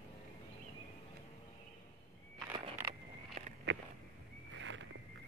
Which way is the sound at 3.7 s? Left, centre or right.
Right.